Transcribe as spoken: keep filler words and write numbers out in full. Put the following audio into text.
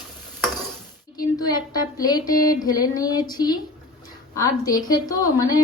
কিন্তু একটা প্লেটে ঢেলে নিয়েছি, আর দেখে তো মানে।